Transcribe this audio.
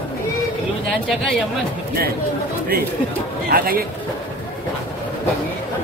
Lu nyancaka ya, Man? Nih, nih. Aga ye.